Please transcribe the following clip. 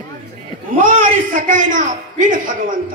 मारी सकै ना बिन भगवंता।